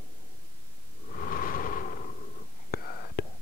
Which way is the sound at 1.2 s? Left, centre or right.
Left.